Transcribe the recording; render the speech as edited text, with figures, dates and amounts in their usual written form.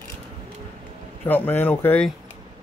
Jumpman, okay.